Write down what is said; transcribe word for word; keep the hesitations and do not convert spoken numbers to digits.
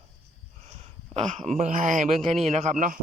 อ่ะเบิ่งให้เบิ่งแค่นี้นะครับเนาะ